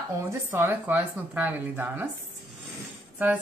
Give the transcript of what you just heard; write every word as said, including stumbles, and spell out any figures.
Ovde su ove koje smo pravili danas. Sada